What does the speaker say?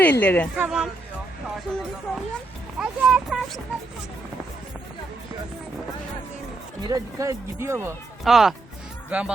Elleri. Tamam. Şunu bir koyayım. Ege sen şunları koy. Mira dikkat et, gidiyor bu. Aa. Ben.